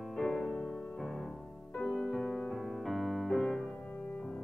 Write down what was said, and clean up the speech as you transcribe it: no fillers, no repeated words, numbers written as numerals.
(no speech)